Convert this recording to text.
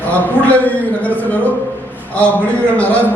ಆ ಕೂಡಲೇ ಈ ನಗರಸಭೆಯವರು ಆ ಮಳಿಗೆಗಳನ್ನ ಹರಾಜು.